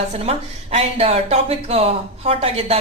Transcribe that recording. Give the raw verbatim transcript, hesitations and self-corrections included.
Cinema and topic hot ಆಗಿದ್ದಾಗ.